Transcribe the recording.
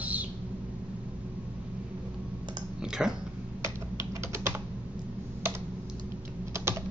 Okay.